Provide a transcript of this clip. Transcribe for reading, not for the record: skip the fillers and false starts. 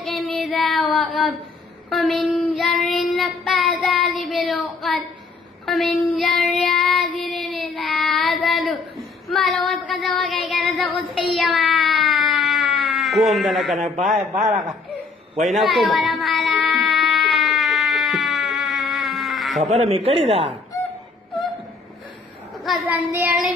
إذا وقب، ومن شر النفاثات في العقد، ومن شر حاسد إذا حسد. ما لو وسقط وكي كان سيما. کوم ده لکه نه بارا وینا کوم. ولا مالا. خبره مې کړې ده. قسم دې.